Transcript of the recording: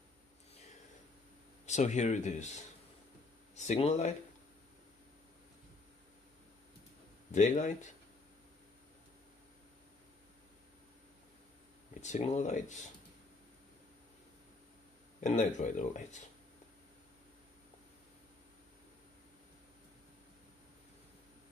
So here it is. Signal light, daylight, with signal lights, and Night Rider lights.